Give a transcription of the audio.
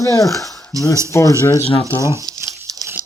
Ale jakby spojrzeć na to,